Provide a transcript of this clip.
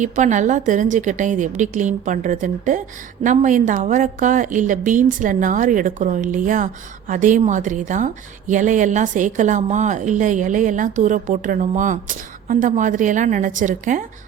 இப்போ நல்லா தெரிஞ்சுக்கிட்டேன் இது எப்படி க்ளீன் பண்ணுறதுன்ட்டு. நம்ம இந்த அவரைக்காய் இல்லை பீன்ஸில் நார் எடுக்கிறோம் இல்லையா, அதே மாதிரி தான் இலையெல்லாம் சேர்க்கலாமா இல்லை இலையெல்லாம் தூர போட்டுறணுமா அந்த மாதிரியெல்லாம் நினச்சிருக்கேன்.